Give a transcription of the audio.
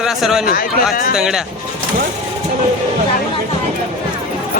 सर्वांनी आज तंगड्या.